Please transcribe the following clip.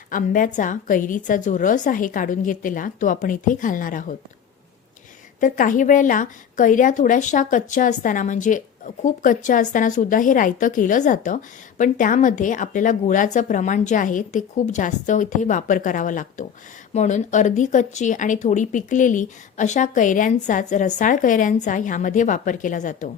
आंब्याचा कैरीचा जो रस आहे काढून घेतलेला तो आपण इथे घालणार आहोत. तर काही वेळेला कैऱ्या थोड्याशा कच्च्या असताना, म्हणजे खूप कच्च्या असताना सुद्धा हे रायतं केलं जातं, पण त्यामध्ये आपल्याला गुळाचं प्रमाण जे आहे ते खूप जास्त इथे वापर करावा लागतो. म्हणून अर्धी कच्ची आणि थोडी पिकलेली अशा कैऱ्यांचाच, रसाळ कैऱ्यांचा ह्यामध्ये वापर केला जातो.